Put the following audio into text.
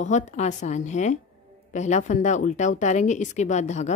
बहुत आसान है। पहला फंदा उल्टा उतारेंगे, इसके बाद धागा।